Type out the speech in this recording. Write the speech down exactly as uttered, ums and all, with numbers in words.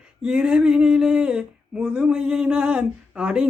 இரவினிலே முதுமையை நான் அடை.